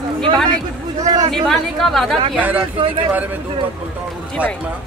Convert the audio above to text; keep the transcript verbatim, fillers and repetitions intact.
निभाने निभाने का वादा किया। मैं राखी जी के बारे में दो बात बोलता हूँ। जी भाई। फातिमा।